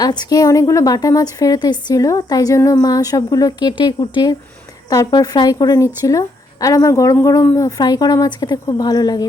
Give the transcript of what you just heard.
আজকে অনেকগুলো বাটা মাছ ফেরত এসেছিলো, তাই জন্য মা সবগুলো কেটে কুটে তারপর ফ্রাই করে নিচ্ছিল। আর আমার গরম গরম ফ্রাই করা মাছ খেতে খুব ভালো লাগে।